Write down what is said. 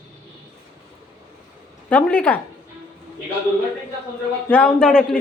दमली का? एका दुर्घटनेच्या संदर्भात जाऊन धडकली.